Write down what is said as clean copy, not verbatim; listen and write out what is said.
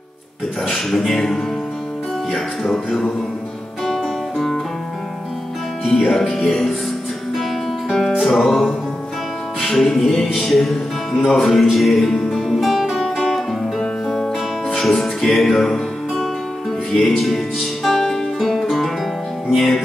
Pytasz mnie, jak to było i jak jest, co przyniesie nowy dzień. Wszystkiego wiedzieć nie.